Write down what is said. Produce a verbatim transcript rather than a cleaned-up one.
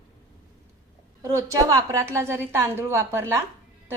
रोजच्या वापरातला जरी तांदूळ वापरला.